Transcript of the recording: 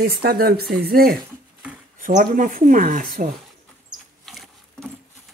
Está dando pra vocês verem? Sobe uma fumaça, ó.